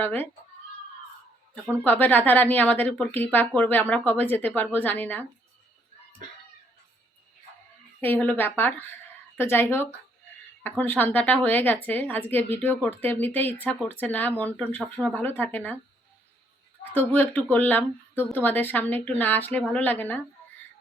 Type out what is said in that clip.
হবে। এখন কবে রাধারানী আমাদের উপর কৃপা করবে, আমরা কবে যেতে পারবো জানি না। এই হলো ব্যাপার। তো যাই হোক, এখন সন্ধ্যাটা হয়ে গেছে। আজকে ভিডিও করতে এমনিতেই ইচ্ছা করছে না, মন টন সবসময় ভালো থাকে না, তবু একটু করলাম। তবু তোমাদের সামনে একটু না আসলে ভালো লাগে না।